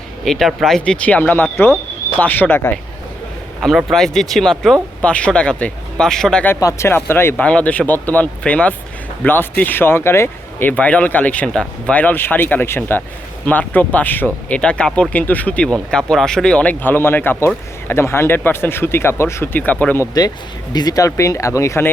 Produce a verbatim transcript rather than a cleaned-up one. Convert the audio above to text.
এটার প্রাইস দিচ্ছি আমরা মাত্র পাঁচশো টাকায়। আমরা প্রাইস দিচ্ছি মাত্র পাঁচশো টাকাতে। পাঁচশো টাকায় পাচ্ছেন আপনারা এই বাংলাদেশে বর্তমান famous blouse piece সহকারে এই ভাইরাল কালেকশনটা, ভাইরাল শাড়ি কালেকশনটা মাত্র পাঁচশো। এটা কাপড় কিন্তু সুতি বোন, কাপড় আসলেই অনেক ভালো মানের কাপড়, একদম হান্ড্রেড পার্সেন্ট সুতি কাপড়। সুতি কাপড়ের মধ্যে ডিজিটাল প্রিন্ট এবং এখানে।